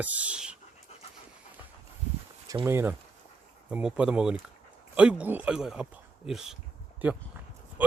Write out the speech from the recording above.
정명이는 못 받아 먹으니까. 아이고, 아이고, 아파. 이랬어. 뛰어.